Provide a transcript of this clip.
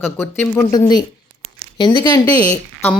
ఒక గుర్తింపు ఉంటుంది. ఎందుకంటే.